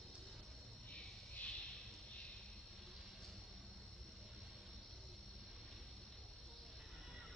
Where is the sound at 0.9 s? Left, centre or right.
Left.